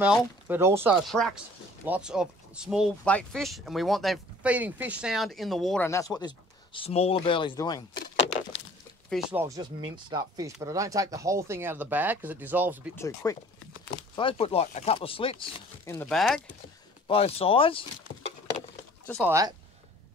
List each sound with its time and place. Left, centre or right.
0.0 s speech: centre
1.0 s speech: centre
9.1 s speech: centre
12.9 s speech: centre
15.8 s speech: centre
17.1 s speech: left
19.2 s speech: centre